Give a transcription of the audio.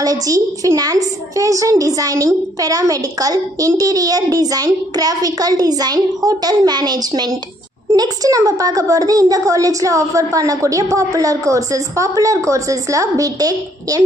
Finance, fashion designing, paramedical, interior design, graphical design, hotel management. Next நம்ம பார்க்க போகிறது இந்த காலேஜில் ஆஃபர் பண்ணக்கூடிய popular courses. Popular கோர்சஸில் BTech,